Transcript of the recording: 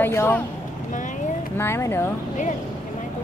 Vô. Mai á. Mai mới được. Ý là ngày mai.